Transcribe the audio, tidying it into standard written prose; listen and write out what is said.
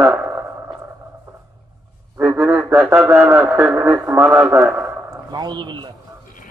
যে জিনিস দেখা যায় না সে জিনিস মানা যায় না। নাউজুবিল্লাহ।